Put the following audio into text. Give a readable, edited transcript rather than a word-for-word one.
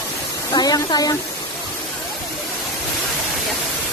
Sayang, sayang.